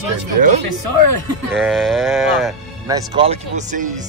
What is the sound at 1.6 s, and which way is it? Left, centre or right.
Livestock, centre.